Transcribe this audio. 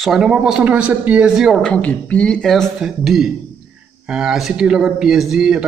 6 number প্ৰশ্নটো হৈছে PhDৰ অৰ্থ কি? PhD, ICTৰ লগত PhD এটা।